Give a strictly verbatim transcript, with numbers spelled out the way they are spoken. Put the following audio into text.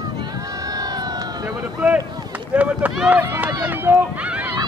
Stay with the play. Stay with the play. Get him go.